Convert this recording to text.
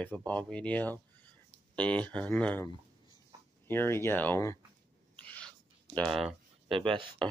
Football video, and here we go. The best.